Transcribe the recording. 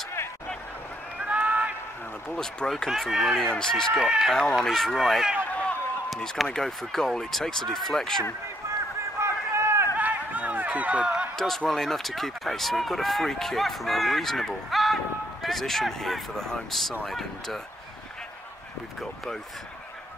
Now the ball is broken for Williams. He's got Powell on his right, and he's going to go for goal. It takes a deflection, and the keeper does well enough to keep pace. So we've got a free kick from a reasonable position here for the home side, and we've got both.